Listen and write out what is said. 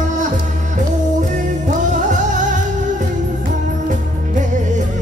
오늘 던진.